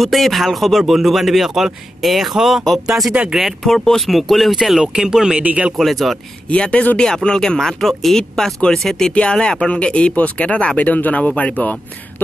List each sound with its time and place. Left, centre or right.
0.0 s speech: centre
3.1 s speech: centre
3.3 s speech: centre
5.4 s speech: right
5.8 s speech: centre
6.5 s speech: left
7.2 s speech: centre
9.1 s speech: centre